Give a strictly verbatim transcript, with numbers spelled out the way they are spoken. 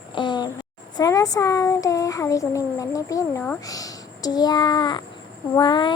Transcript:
အဲ Vanessa တဲ့ဟာလေးကိုနှိပ်မယ်နှိပ်ပြီးတော့ဒီက one.